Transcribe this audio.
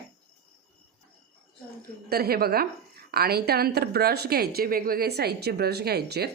तर हे बघा, आणि त्यानंतर ब्रश घ्यायचे, वेगवेगळे साईजचे ब्रश घ्यायचे.